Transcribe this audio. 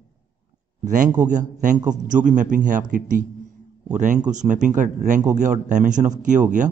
Rank हो गया, rank of जो भी मैपिंग है आपकी टी, वो रैंक उस मैपिंग का रैंक हो गया, और डायमेंशन ऑफ के हो गया।